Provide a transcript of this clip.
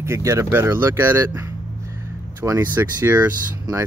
You could get a better look at it. 26 years, nice.